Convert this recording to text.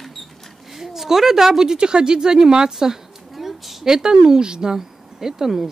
Скоро, да, будете ходить заниматься. Это нужно. Это нужно.